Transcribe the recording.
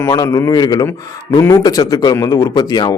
நுண்ணுயிர்களும் நுண்ணூட்ட சத்துக்களும் வந்து உற்பத்தி ஆகும்.